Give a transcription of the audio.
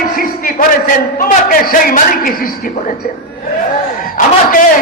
সৃষ্টি করেছেন, তোমাকে সেই মালিকই সৃষ্টি করেছেন। আমাকে।